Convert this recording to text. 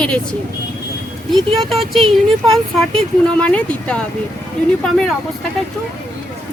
মেরেছে। দ্বিতীয়ত হচ্ছে ইউনিফর্ম সঠিক গুণমানে দিতে হবে। ইউনিফর্মের অবস্থাটা একটু।